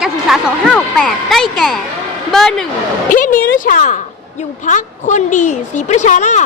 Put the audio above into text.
การศึกษา 2568 ได้แก่ เบอร์1พี่นิรชา อยู่พรรคคนดีศรีประชารา